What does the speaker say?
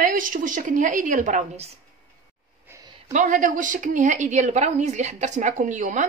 معايا باش تشوفوا الشكل النهائي ديال البراونيز. بون هذا هو الشكل النهائي ديال البراونيز اللي حضرت معكم اليوم.